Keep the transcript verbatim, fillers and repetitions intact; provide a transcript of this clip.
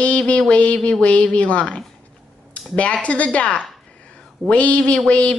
Wavy, wavy, wavy line. Back to the dot. Wavy, wavy.